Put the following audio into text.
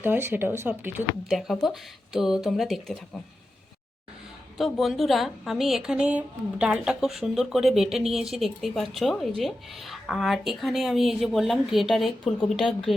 হয় সেটাও সব কিছু দেখাবো, তো তোমরা দেখতে থাকো। তো বন্ধুরা, আমি এখানে ডালটা খুব সুন্দর করে বেটে নিয়েছি, দেখতেই পাচ্ছ এই যে। আর এখানে আমি এই যে বললাম গ্রেটারে ফুলকপিটা।